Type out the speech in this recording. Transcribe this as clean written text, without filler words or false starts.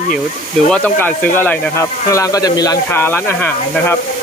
หิว หรือว่าต้องการซื้ออะไรนะครับ ข้างล่างก็จะมีร้านค้าร้านอาหารนะครับ